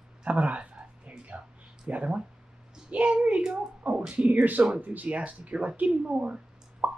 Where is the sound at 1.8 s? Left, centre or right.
Right.